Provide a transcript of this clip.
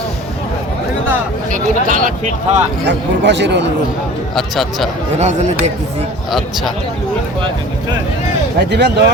এক প্রবাসের অনুরোধ। আচ্ছা আচ্ছা। ওনার জন্য দেখতেছি। আচ্ছা। ভাই দিবেন।